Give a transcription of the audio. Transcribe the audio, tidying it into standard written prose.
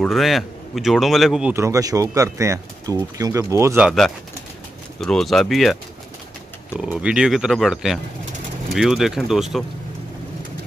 उड़ रहे हैं, वो जोड़ों वाले कबूतरों का शौक करते हैं। धूप क्योंकि बहुत ज़्यादा है, रोज़ा भी है। तो वीडियो की तरफ बढ़ते हैं। व्यू देखें दोस्तों।